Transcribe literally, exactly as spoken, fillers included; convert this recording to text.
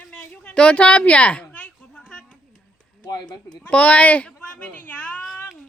ตัวชอบอย่า ปล่อยมันเป็น ปล่อย ไม่ได้ยัง